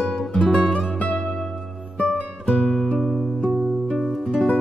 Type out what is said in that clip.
(no speech)